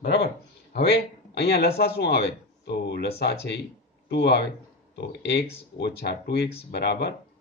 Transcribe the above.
બરાબર? હવે અહીંયા લસા શું આવે? તો લસા છે એ ટુ આવે. તો એક્સ ઓછા ટુ એક્સ બરાબર.